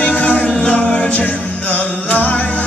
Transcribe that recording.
Become large and the light.